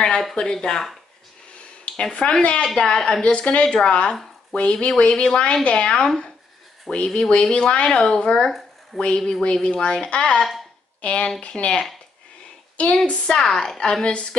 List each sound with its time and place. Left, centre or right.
0.4 s a woman's voice: centre
2.0 s a woman's voice: centre
8.5 s a sound: centre
9.0 s a woman's voice: centre
13.4 s a woman's voice: centre